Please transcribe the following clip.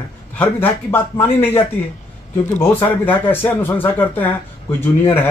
हर विधायक की बात मानी नहीं जाती है, क्योंकि बहुत सारे विधायक ऐसे अनुशंसा करते हैं, कोई जूनियर है।